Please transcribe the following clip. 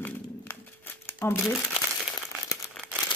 ambré.